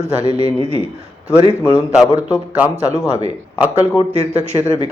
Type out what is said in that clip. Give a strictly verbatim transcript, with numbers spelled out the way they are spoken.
झालेले निधी त्वरित मिळून ताबडतोब काम चालू व्हावे. अक्कलकोट तीर्थक्षेत्र.